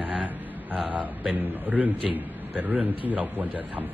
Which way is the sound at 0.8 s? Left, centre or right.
Right.